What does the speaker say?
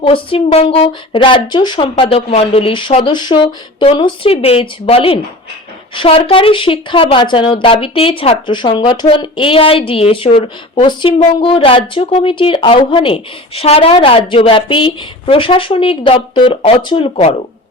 পশ্চিমবঙ্গ রাজ্য সম্পাদক মণ্ডলীর সদস্য তনুশ্রী বেজ বলেন, সরকারি শিক্ষা বাঁচানোর দাবিতে ছাত্র সংগঠন এআইডিএসওর পশ্চিমবঙ্গ রাজ্য কমিটির আহ্বানে সারা রাজ্যব্যাপী প্রশাসনিক দপ্তর অচল করো।